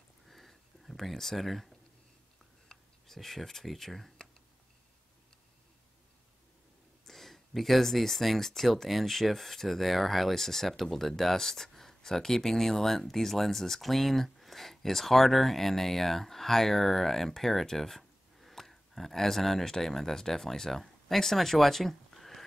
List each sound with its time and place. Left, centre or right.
0.3 s a sound: centre
2.7 s speech: centre
7.1 s speech: centre